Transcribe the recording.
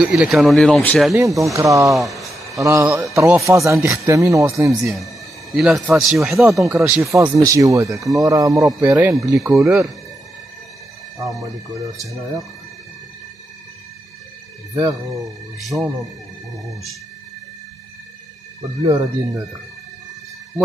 الا كانوا les lampes شاعلين donc راه trois phases عندي خدامين واصلين مزيان. الا طفات شي وحده donc راه شي phase ماشي هو داك، راه مروبيرين ب les couleurs. ها هما les couleurs هنايا، ال vert وال jaune وال rouge وال bleu راه ديال ال neutre.